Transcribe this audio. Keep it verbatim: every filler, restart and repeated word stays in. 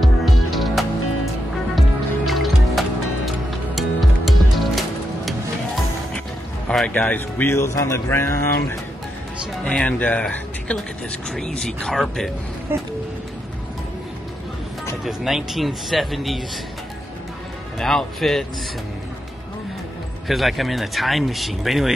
All right, guys, wheels on the ground. And uh, take a look at this crazy carpet. Like this nineteen seventies and outfits, and feels like I'm in a time machine. But anyway.